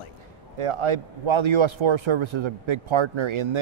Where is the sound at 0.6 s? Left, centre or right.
Right.